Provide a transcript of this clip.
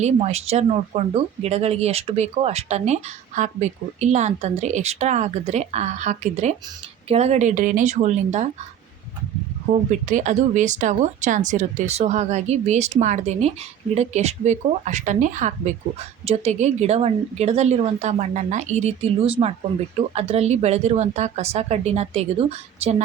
Moisture ನೋಡಿಕೊಂಡು ಗಿಡಗಳಿಗೆ ಎಷ್ಟು ಬೇಕೋ ಅಷ್ಟನ್ನೇ ಹಾಕಬೇಕು. ಇಲ್ಲ ಅಂತಂದರೆ ಎಕ್ಸ್ಟ್ರಾ ಆಗಿದ್ರೆ ಹಾಕಿದರೆ ಕೆಳಗಡೆ ಡ್ರೈನೇಜ್ ಹೋಲ್ನಿಂದ ಹೋಗಿಬಿಟ್ರೆ ಅದು ವೇಸ್ಟ್ ಆಗೋ ಚಾನ್ಸ್ ಇರುತ್ತೆ. ಸೊ ಹಾಗಾಗಿ ವೇಸ್ಟ್ ಮಾಡ್ದೇ ಗಿಡಕ್ಕೆ ಎಷ್ಟು ಬೇಕೋ ಅಷ್ಟನ್ನೇ ಹಾಕಬೇಕು. ಜೊತೆಗೆ ಗಿಡದಲ್ಲಿರುವಂಥ ಮಣ್ಣನ್ನು ಈ ರೀತಿ ಲೂಸ್ ಮಾಡ್ಕೊಂಡ್ಬಿಟ್ಟು ಅದರಲ್ಲಿ ಬೆಳೆದಿರುವಂಥ ಕಸ ಕಡ್ಡಿನ ತೆಗೆದು ಚೆನ್ನಾಗಿ.